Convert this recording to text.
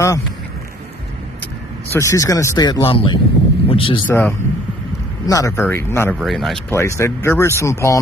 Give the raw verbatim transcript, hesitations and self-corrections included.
Uh, so she's gonna stay at Lumley, which is uh, not a very not a very nice place. There, there is some palm.